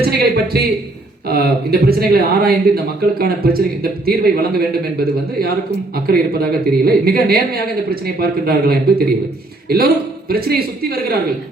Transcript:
பிரச்சனைகளை பற்றி இந்த பிரச்சனைகளை ஆராய்ந்து இந்த மக்களுக்கான பிரச்சனை இந்த தீர்வை வழங்க வேண்டும் என்பது வந்து யாருக்கும் அக்கறை இருப்பதாக தெரியல. மிக நேர்மையாக இந்த பிரச்சனையை பார்க்கின்றார்களா என்பது தெரியவில்லை. எல்லோரும் பிரச்சனையை சுத்தி வருகிறார்கள்.